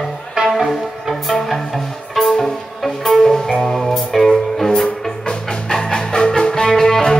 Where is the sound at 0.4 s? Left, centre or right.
Centre.